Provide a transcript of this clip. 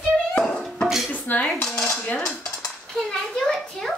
Lucas and I are doing it together. Can I do it too?